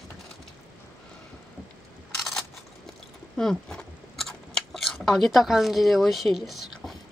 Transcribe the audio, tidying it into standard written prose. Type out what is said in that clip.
うん。揚げた感じで美味しいです。